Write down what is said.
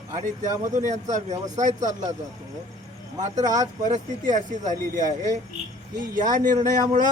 आणि त्यामधून यांचा व्यवसाय चालला जातो. मात्र आज परिस्थिती अशी झालेली आहे की या निर्णयामुळं.